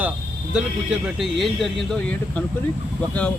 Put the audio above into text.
ఇద్దరిని కూర్చోబెట్టి ఏం జరిగిందో ఏంటో కనుక్కొని ఒక.